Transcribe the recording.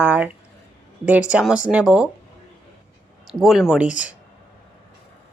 আর 1.5 চামচ নেব গোলমরিচ।